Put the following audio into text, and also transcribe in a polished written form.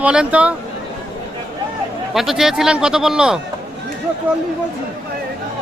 বলেন তো, কত চেয়েছিলেন, কত বললো? 240 বলছি।